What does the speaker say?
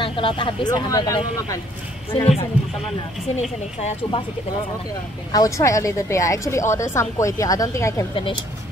Kalau tak habis saya ambil balik. Makan. Sini, sini. Makan mana? Sini, sini. Saya cuba sikit dekat sana. Okay. I will try a little bit. I actually order some kway teow. I don't think I can finish.